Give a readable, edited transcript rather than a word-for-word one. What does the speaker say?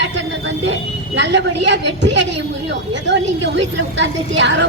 போராட்டங்கள் வந்து நல்லபடியா வெற்றி அடைய முடியும். ஏதோ நீங்க வீட்டுல உட்கார்ந்துட்டு யாரோ.